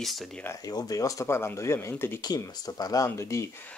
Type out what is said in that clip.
Direi, ovvero sto parlando ovviamente di Kim, sto parlando di